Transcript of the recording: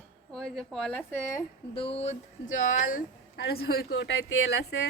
ওই যে ফল আছে, দুধ, জল, আর ওই কৌটায় তেল আছে।